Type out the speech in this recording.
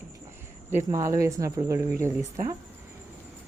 రేపు మాల వేసినప్పుడు కూడా వీడియో తీస్తా.